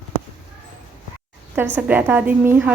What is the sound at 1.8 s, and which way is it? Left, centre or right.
Speech, centre.